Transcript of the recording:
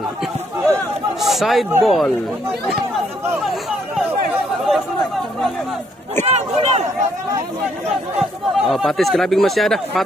Side ball. Oh, patis grabing masyada.